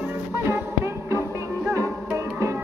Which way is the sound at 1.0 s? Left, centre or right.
Right.